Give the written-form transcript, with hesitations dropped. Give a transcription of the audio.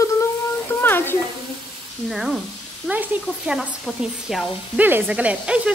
Tudo no tomate. Não, mas tem que confiar no nosso potencial. Beleza, galera. A gente vai